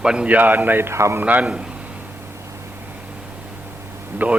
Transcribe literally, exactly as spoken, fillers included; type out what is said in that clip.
ปัญญาในธรรมนั้น โดย